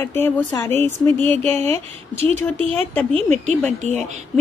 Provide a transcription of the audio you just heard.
करते हैं वो सारे इसमें दिए गए हैं। झीज होती है तभी मिट्टी बनती है।